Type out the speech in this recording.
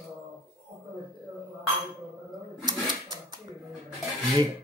Nik.